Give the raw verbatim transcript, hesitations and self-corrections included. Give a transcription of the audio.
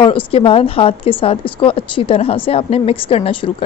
और उसके बाद हाथ के साथ इसको अच्छी तरह से आपने मिक्स करना शुरू कर।